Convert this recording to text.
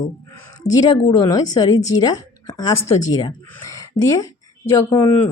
জিরা গুঁড়ো নয়, সরি, জিরা, আস্ত জিরা দিয়ে যখন।